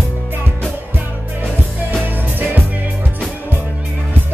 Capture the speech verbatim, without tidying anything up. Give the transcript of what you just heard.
Got one, got a raise the face, a tailgate or two underneath.